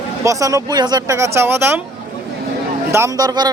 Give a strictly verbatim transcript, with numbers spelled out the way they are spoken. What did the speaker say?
পঁচানব্বই হাজার টাকা চাওয়া দাম, দাম দর করার।